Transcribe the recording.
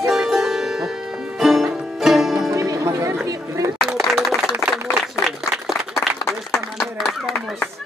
Todopoderoso, esta noche, de esta manera estamos.